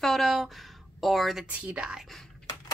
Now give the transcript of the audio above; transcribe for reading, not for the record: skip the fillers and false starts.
Photo or the tea dye.